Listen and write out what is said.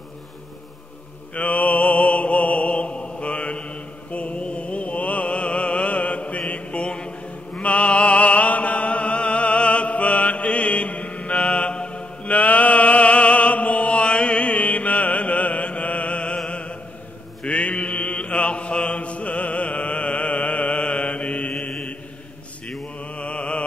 يا رب القوات كن معنا، فإنا لا معين لنا في الأحزان سواك.